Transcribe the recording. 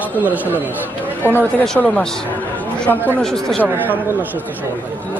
15-16 মাস। 15 থেকে 16 মাস, সম্পূর্ণ সুস্থ সবল। সম্পূর্ণ সুস্থ সবল ভাই।